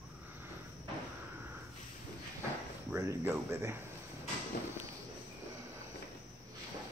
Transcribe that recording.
Ready to go, baby.